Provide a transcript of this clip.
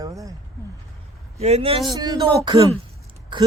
얘는 신도금.